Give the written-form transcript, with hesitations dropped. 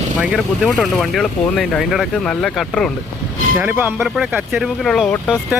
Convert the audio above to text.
ഭയങ്കര ബുദ്ധിമുട്ടുണ്ട് വണ്ടികൾ പോകുന്നതിന്റെ. അതിന്റെ ഇടയ്ക്ക് നല്ല കട്ടറുണ്ട്. ഞാനിപ്പോൾ അമ്പലപ്പുഴ കച്ചേരിമുക്കിലുള്ള ഓട്ടോ.